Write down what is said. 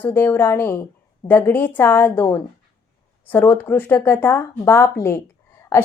वासुदेव राणे, दगडी चाळ 2. सर्वोत्कृष्ट कथा बाप लेक.